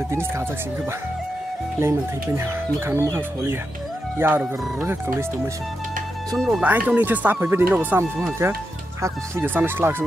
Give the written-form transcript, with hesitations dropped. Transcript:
Tini khajak sing ba. Lengman thai penya mwkhang no mwkhang soliya. Yaro gr kwlwi tongmai se. Sun rok nai tongni khe cha phai bini nogo cha muchung hwnkhe ha kuphur sana slak.